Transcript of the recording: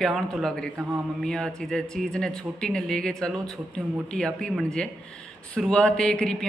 आण तो लग रही कि हाँ मम्मी, आ चीज़ है, चीज़ ने छोटी ने लेके चलो, छोटी मोटी आप ही बन जाए। शुरुआत 1 रुपया।